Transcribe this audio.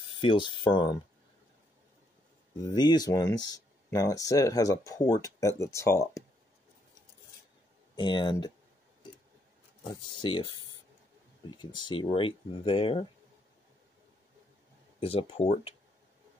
Feels firm. These ones, now it said it has a port at the top. And let's see if you can see right there is a port.